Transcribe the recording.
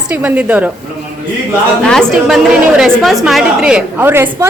ಲಾಸ್ಟಿಗೆ ಬಂದಿದ್ದವರು. ಲಾಸ್ಟಿಗೆ ಬಂದ್ರಿ ನೀವು, ರೆಸ್ಪಾನ್ಸ್ ಮಾಡಿದ್ರಿ. ಅವ್ರು ರೆಸ್ಪಾನ್ಸ್.